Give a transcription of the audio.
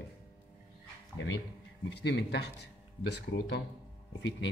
جميل. بيبتدي من تحت ب scrotum وفي اتنين.